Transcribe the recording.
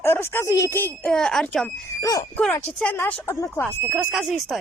Розказуй, який Артем. Ну, коротше, це наш однокласник. Розказуй історію.